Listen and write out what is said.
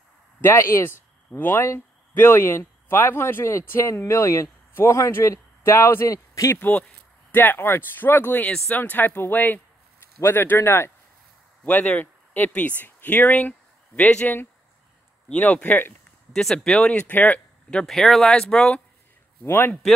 That is 1,510,400,000 people that are struggling in some type of way, whether they're not, whether it be hearing, vision, you know, disabilities, they're paralyzed, bro. 1